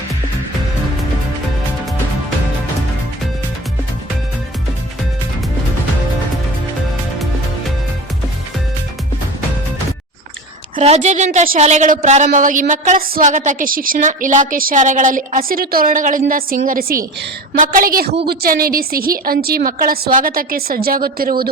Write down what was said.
ರಾಜ್ಯಾದ್ಯಂತ ಶಾಲೆಗಳು ಪ್ರಾರಂಭವಾಗಿ ಮಕ್ಕಳ ಸ್ವಾಗತಕ್ಕೆ ಶಿಕ್ಷಣ ಇಲಾಖೆ ಶಾಲೆಗಳಲ್ಲಿ ಹಸಿರು ತೋರಣಗಳಿಂದ ಸಿಂಗರಿಸಿ, ಮಕ್ಕಳಿಗೆ ಹೂಗುಚ್ಛ ನೀಡಿ, ಸಿಹಿ ಹಂಚಿ ಮಕ್ಕಳ ಸ್ವಾಗತಕ್ಕೆ ಸಜ್ಜಾಗುತ್ತಿರುವುದು.